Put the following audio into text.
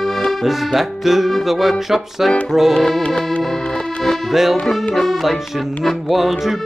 As back to the workshops they crawl. There'll be elation and wild.